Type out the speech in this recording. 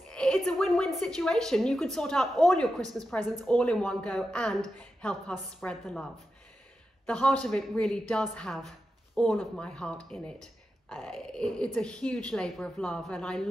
It's a win-win situation. You could sort out all your Christmas presents all in one go and help us spread the love. The heart of it really does have all of my heart in it. It's a huge labour of love, and I